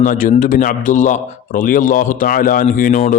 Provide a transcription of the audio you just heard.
ജുന്ദുബിൻ അബ്ദുള്ള റളിയല്ലാഹു തആല അൻഹുവിനോട്.